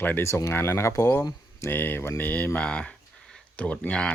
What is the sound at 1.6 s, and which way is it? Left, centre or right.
Speech, left.